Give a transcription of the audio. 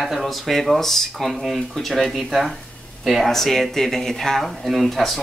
Los huevos con una cucharadita de aceite vegetal en un tazón.